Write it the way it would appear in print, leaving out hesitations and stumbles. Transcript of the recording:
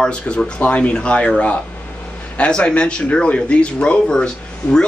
Because we're climbing higher up. As I mentioned earlier, these rovers really